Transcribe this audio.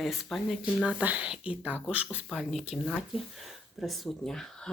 Спальня кімната, і також у спальній кімнаті присутня.